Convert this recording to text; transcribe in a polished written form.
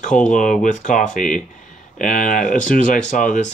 Cola with coffee. And as soon as I saw this